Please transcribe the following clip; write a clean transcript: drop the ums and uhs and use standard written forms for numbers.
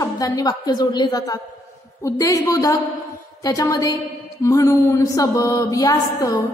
शब्दांनी वाक्य जोडले जातात. उद्देशबोधक, त्याच्यामध्ये म्हणून, सबब, यास्तव.